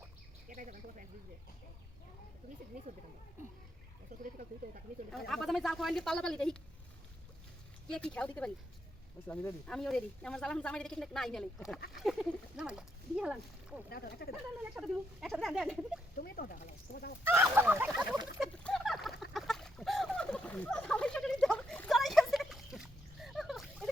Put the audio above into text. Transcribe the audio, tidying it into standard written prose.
আপা জামাই জাল খাওয়াই দিয়ে পাল্লা পাল্লি দেখি কে কি খেয়াও দিতে পারি। আমি রেডি। আমিও রেডি। আমার জাল এখন জামাই দেখে নাই গেলে জামাই দিয়ে হালান। ও একসাথে দেন, একসাথে দিব, একসাথে দেন দেন। তুমি তো দাও, তোমার। আমার শাশুড়ি জড়াই গেছে।